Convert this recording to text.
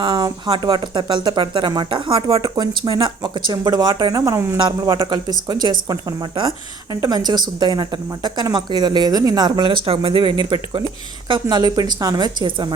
Hot water తెప్పాలతో పెడతారన్నమాట. Hot water కొంచెమైనా ఒక చెంబుడు water అయినా మనం నార్మల్ వాటర్ కలిపేసుకొని చేసుకుంటాం అనమాట. అంటే మంచిగా శుద్ధి అయినట్టు అనమాట. కానీ మాకు ఇది లేదు, నేను నార్మల్గా స్టవ్ మీద వేడి నీరు పెట్టుకొని కాకపోతే నలుగు పిండి స్నానం అయితే చేసాము.